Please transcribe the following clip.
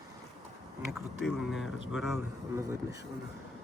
Не крутили, не розбирали, воно видно, що воно.